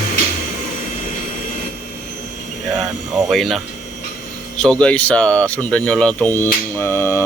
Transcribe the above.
Yan, okay na. So guys, sundan nyo lang tong